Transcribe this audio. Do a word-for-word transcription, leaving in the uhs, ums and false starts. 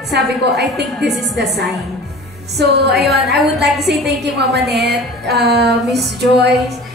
Sabi ko, I think this is the sign. So, ayun, I would like to say thank you, Mama Net, uh, Miss Joyce,